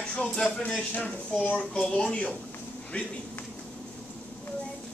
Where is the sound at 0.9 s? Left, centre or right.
Left.